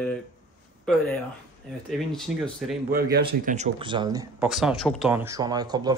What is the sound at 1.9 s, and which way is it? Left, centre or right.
Speech, centre.